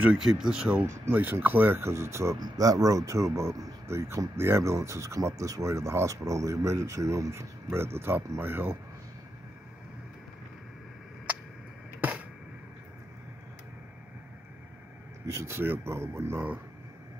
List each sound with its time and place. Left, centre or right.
0.2 s speech: centre
1.1 s speech: right
2.4 s speech: right
15.2 s speech: right